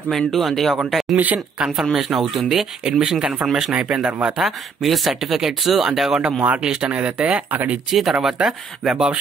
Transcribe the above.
అంతేకాకుండా admission confirmation అవుతుంది. Admission confirmation అయిపోయిన తర్వాత మీరు సర్టిఫికెట్స్ అంతేకాకుండా మార్క్ లిస్ట్ అనేది అయితే అక్కడ ఇచ్చి తర్వాత వెబ్ ఆప్షన్.